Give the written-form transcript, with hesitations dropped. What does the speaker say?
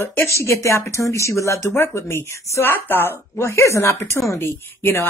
If she get the opportunity, she would love to work with me. So I thought, well, here's an opportunity. You know,